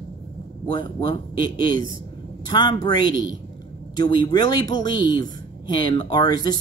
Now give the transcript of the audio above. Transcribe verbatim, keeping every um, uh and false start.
What, what it is Tom Brady. Do we really believe him, or is this